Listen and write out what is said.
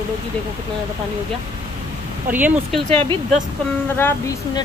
रोडों की देखो कितना ज़्यादा पानी हो गया। और ये मुश्किल से अभी 10, 15, 20 मिनट।